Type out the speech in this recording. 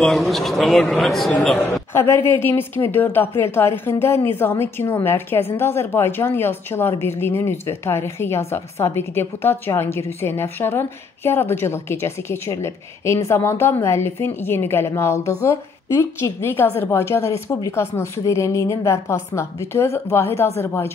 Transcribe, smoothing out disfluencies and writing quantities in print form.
Kitaba qayıtsınlar. Xəbər verdiyimiz kimi 4 aprel tarixində Nizami Kino Mərkəzində Azərbaycan Yazıçılar Birliyinin üzvü, tarixi yazar, sabiq deputat Cahangir Hüseyn Əfşarın yaradıcılıq gecəsi keçirilib. Eyni zamanda müəllifin yeni qələmə aldığı 3 cildlik Azərbaycan Respublikasının suverenliyinin bərpasına bütöv Vahid Azərbaycan.